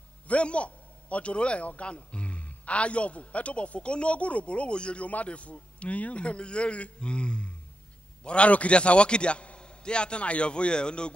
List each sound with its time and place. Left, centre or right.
0.3 s a man's voice: left